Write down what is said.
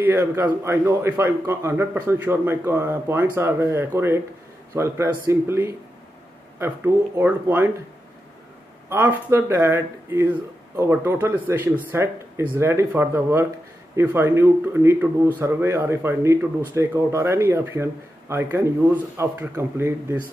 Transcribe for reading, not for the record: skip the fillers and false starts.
Because I know if I'm 100% sure my points are accurate, so I'll press simply F2 old point. After that is our total station set is ready for the work. If I need to do survey or if I need to do stakeout or any option, I can use after complete this.